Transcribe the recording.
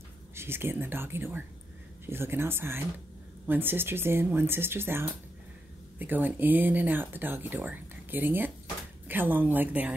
She's getting the doggy door. She's looking outside. One sister's in, one sister's out. They're going in and out the doggy door. They're getting it. Look how long leg they are.